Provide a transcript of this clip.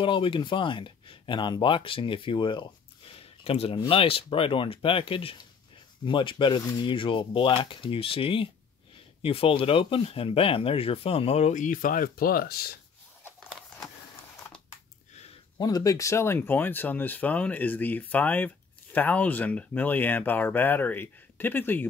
What all we can find. An unboxing, if you will. Comes in a nice bright orange package. Much better than the usual black you see. You fold it open and bam, there's your phone, Moto E5 Plus. One of the big selling points on this phone is the 5,000 milliamp hour battery. Typically you